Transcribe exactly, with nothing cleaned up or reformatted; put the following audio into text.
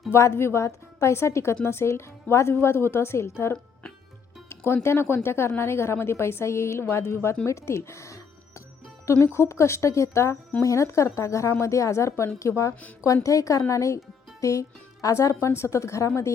वादविवाद, पैसा टिकत नसेल, वादविवाद होत असेल तर कोणत्या ना कोणत्या कारणाने घरामध्ये पैसा येईल, वादविवाद मिटतील. तुम्ही खूप कष्ट घेता, मेहनत करता, घरामध्ये आजारपण किंवा कोणत्याही कारणाने ते आजारपण सतत घरामध्ये.